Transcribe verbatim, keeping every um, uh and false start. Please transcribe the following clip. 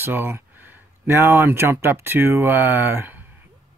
So now I'm jumped up to uh,